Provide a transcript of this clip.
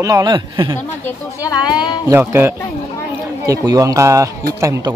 Nó nữa. Giờ cái chị của yuan ka ít tay một.